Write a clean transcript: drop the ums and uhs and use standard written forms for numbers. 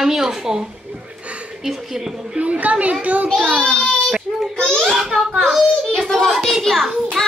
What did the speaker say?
Mi ojo izquierdo. Nunca me toca. Nunca me toca. Injusticia.